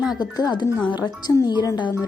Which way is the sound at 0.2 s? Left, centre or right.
Left.